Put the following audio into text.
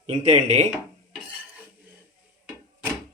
ఇంతే అండి.